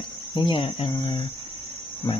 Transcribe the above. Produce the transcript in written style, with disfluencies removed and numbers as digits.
Nếu nha, ăn mặn.